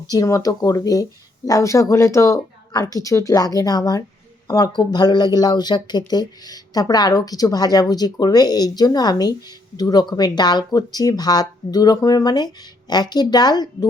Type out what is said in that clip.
সবজির মতো করবে। লাউ শাক হলে তো আর কিছু লাগে না আমার। আমার খুব ভালো লাগে লাউ শাক খেতে। তারপরে আরও কিছু ভাজাভুজি করবে, এই জন্য আমি দু রকমের ডাল করছি, ভাত দু রকমের মানে একই ডাল দু।